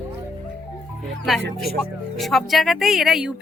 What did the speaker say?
না, সব জায়গাতেই এরা।